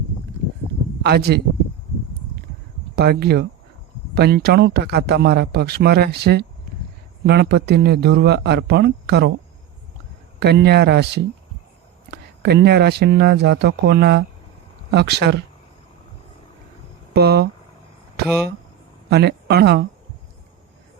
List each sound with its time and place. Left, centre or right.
1.0 s a man's voice: right
2.9 s a man's voice: right
10.4 s a man's voice: right
17.2 s a man's voice: right
19.1 s a man's voice: right